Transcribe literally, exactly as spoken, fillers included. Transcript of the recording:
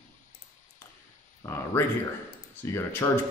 Uh, right here. So you got a charge